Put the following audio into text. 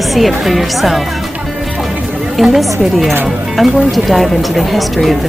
See it for yourself. In this video, I'm going to dive into the history of the